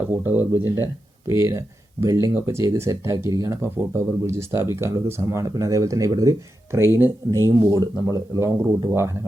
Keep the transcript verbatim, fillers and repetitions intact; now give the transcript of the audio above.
Foot over ബ്രിഡ്ജിന്റെ പിന്നെ welding ഒക്കെ ചെയ്ത് സെറ്റാക്കിയിരിക്കുകയാണ്. അപ്പോൾ foot over bridge സ്ഥാപിക്കാനുള്ള ഒരു ശ്രമമാണ്. പിന്നെ അതേപോലെ തന്നെ ഇവിടെ ഒരു crane name board, നമ്മൾ ലോങ് റൂട്ട് വാഹനങ്ങൾ.